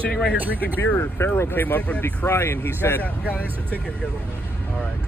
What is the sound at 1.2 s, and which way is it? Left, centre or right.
Speech, left.